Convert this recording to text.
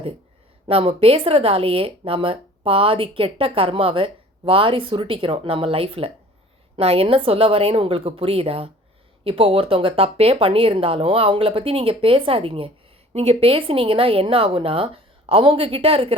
நாம் பேசுகிறதாலேயே நாம் பாதி கெட்ட கர்மாவை வாரி சுருட்டிக்கிறோம் நம்ம லைஃப்பில். நான் என்ன சொல்ல வரேன்னு உங்களுக்கு புரியுதா? இப்போ ஒருத்தவங்க தப்பே பண்ணியிருந்தாலும் அவங்கள பற்றி நீங்கள் பேசாதீங்க. நீங்கள் பேசுனீங்கன்னா என்ன ஆகும்னா, அவங்கக்கிட்ட இருக்கிற